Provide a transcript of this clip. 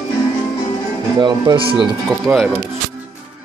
Ja täällä on pössytelty koko päivä nyt.